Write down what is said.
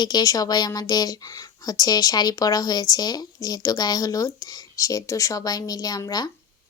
থেকে সবাই আমাদের হচ্ছে শাড়ি পরা হয়েছে, যেহেতু গায়ে হলুদ সেহেতু সবাই মিলে আমরা।